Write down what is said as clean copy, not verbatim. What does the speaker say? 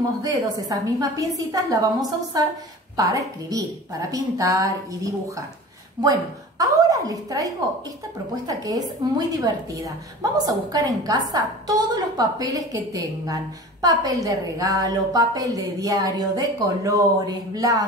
Dedos, esas mismas pincitas las vamos a usar para escribir, para pintar y dibujar. Bueno, ahora les traigo esta propuesta que es muy divertida. Vamos a buscar en casa todos los papeles que tengan. Papel de regalo, papel de diario, de colores, blanco.